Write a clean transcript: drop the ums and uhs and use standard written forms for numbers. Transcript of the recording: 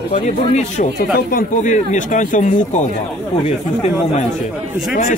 Panie burmistrzu, to co pan powie mieszkańcom Łukowa, powiedzmy w tym momencie?